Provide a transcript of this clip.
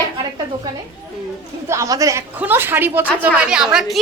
আরেকটা দোকানে, কিন্তু আমাদের এখনো শাড়ি পছন্দ হয়নি। আমরা কি।